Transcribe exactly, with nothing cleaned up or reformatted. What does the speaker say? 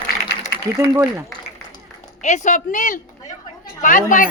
इथून बोल ना. ए स्वप्नील, पाच बाय.